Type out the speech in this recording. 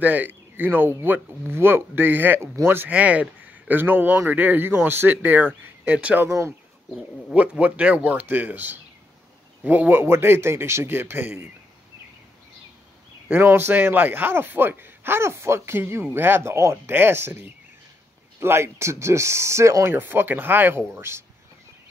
That, you know, what they had once had is no longer there. You're going to sit there and tell them what their worth is, what they think they should get paid. You know what I'm saying? Like, how the fuck can you have the audacity, like, to just sit on your fucking high horse?